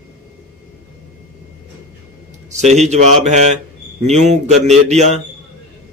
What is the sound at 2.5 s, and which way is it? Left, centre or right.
Mantra, right.